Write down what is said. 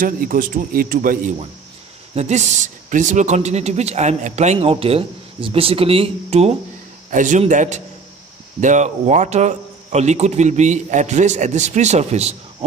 Equals to A2 by A1. Now this principle of continuity which I am applying out here is basically to assume that the water or liquid will be at rest at this free surface.